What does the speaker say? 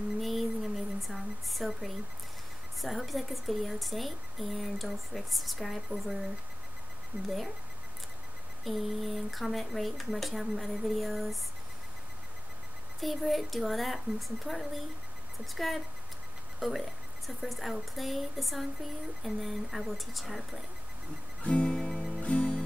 Amazing, amazing song. So pretty. So I hope you like this video today, and don't forget to subscribe over there, and comment, rate for my channel, for my other videos, favorite, do all that, but most importantly, subscribe over there. So first I will play the song for you, and then I will teach you how to play it.